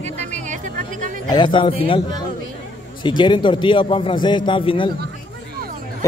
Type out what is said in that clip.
Allá están al final. Si quieren tortilla o pan francés, están al final.